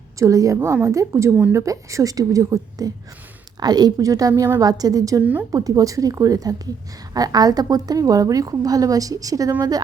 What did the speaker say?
চলে যাব আমাদের পুজো মণ্ডপে ষষ্ঠী পুজো করতে। আর এই পুজোটা আমি আমার বাচ্চাদের জন্য প্রতি বছরই করে থাকি। আর আলতা পরতে আমি বরাবরই খুব ভালোবাসি, সেটা তোমাদের।